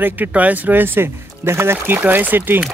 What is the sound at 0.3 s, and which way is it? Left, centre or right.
Speech, right.